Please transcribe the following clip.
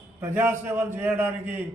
ప్రజాసేవలు చేయడానికి.